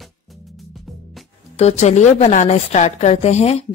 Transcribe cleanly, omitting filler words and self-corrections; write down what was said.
तो चलिए बनाना स्टार्ट करते हैं।